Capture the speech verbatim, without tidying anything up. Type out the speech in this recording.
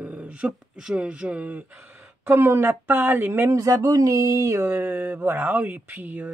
Je, je, je, comme on n'a pas les mêmes abonnés, euh, voilà, et puis... Euh,